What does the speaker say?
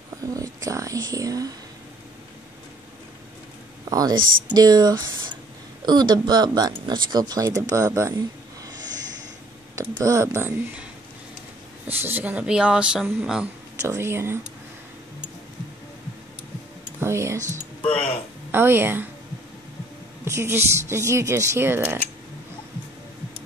What do we got here? All this stuff. Ooh, the burr button. Let's go play the burr button. The burr button. This is gonna be awesome. Oh, it's over here now. Oh yes. Bruh. Oh yeah. Did you just hear that?